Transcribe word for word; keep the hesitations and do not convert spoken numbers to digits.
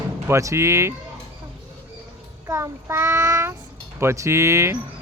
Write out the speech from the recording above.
પછી? કંપાસ. પછી?